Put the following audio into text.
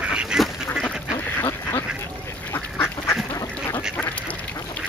(no speech)